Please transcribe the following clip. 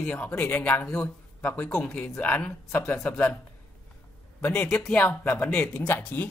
Thì họ cứ để đành đàng thế thôi, và cuối cùng thì dự án sập dần sập dần. Vấn đề tiếp theo là vấn đề tính giải trí.